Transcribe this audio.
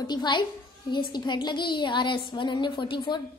45 ये इसकी फैट लगी, ये RS 144।